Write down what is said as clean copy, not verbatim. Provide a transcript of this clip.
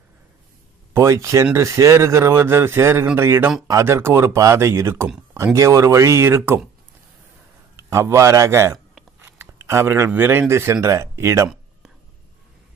போய் சென்று சேருகின்ற இடம், அதற்கு ஒரு பாதை இருக்கும், அங்கே ஒரு வழி இருக்கும். அவ்வாறாக அவர்கள் விரைந்து சென்ற இடம்.